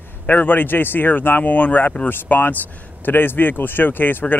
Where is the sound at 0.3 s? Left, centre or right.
Left.